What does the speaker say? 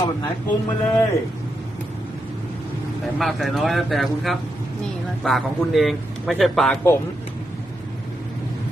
แบบไหนปรุงมาเลย ใส่มากใส่น้อยแล้วแต่คุณครับ นี่เลย ปากของคุณเอง ไม่ใช่ปากผม